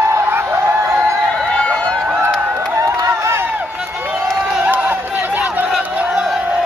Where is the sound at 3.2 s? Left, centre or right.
Right.